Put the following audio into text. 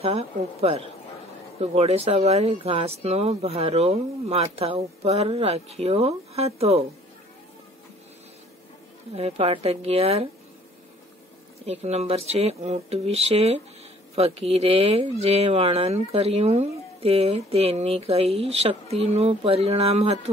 ઉપર. તો ઘોડેસવારે ઘાસનો ભારો માથા ઉપર રાખ્યો હતો. હવે પાઠ 11, 1 નંબર છે, ઊંટ વિશે ફકીરે જે વર્ણન કર્યું તે તેની કઈ શક્તિનું પરિણામ હતું?